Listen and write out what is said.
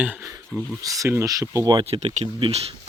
Сильно шиповаті, такі більш.